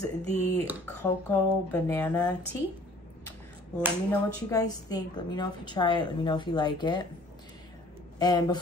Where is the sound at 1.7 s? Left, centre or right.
Centre.